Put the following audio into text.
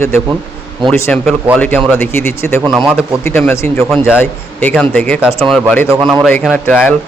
দেখুন মুড়ি sample quality আমরা দেখিয়ে দিচ্ছি। দেখুন আমাদের প্রতিটা মেশিন যখন যায় এখান থেকে কাস্টমারের বাড়ি, তখন আমরা এখানে ট্রায়াল।